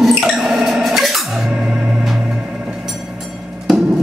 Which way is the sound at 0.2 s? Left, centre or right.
Centre.